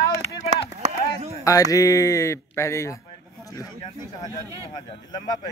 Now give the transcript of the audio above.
अरे पहले। लंबा।